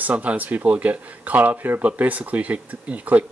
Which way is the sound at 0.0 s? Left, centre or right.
Right.